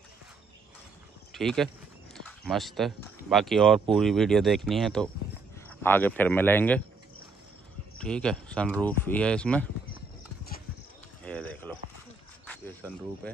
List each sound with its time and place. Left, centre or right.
1.3 s speech: centre
8.0 s speech: centre
11.2 s a sound: centre
12.4 s cricket: centre